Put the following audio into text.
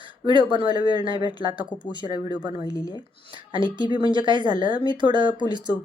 Video बनवायला वेळ नाही भेटला, आता खूप उशिरा व्हिडिओ बनवायलेली आहे. आणि ती बी म्हणजे काय झालं, मी थोडं पोलीस चौकी.